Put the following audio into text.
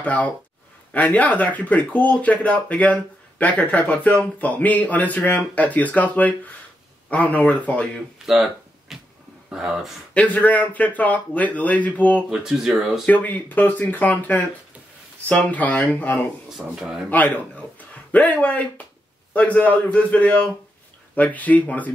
Out. And yeah, it's actually pretty cool. Check it out. Again, Backyard Tripod Film. Follow me on Instagram @tscosplay. I don't know where to follow you. Instagram, TikTok, The Lazy Pool. With 2 zeros. He'll be posting content sometime. I don't know. But anyway, like I said, I'll do for this video. Like you see, want to see